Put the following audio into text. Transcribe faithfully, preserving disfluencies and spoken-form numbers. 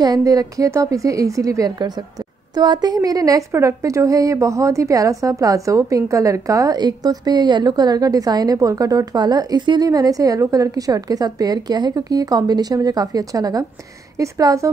चैन दे रखी है, तो आप इसे ईजिली वेयर कर सकते हो। तो आते हैं मेरे नेक्स्ट प्रोडक्ट पे, जो है ये बहुत ही प्यारा सा palazzo pink colour का। एक तो उस पर ये येलो कलर का डिज़ाइन है पोल्का डॉट वाला, इसीलिए मैंने इसे येलो कलर की शर्ट के साथ पेयर किया है क्योंकि ये कॉम्बिनेशन मुझे काफ़ी अच्छा लगा। इस प्लाजो।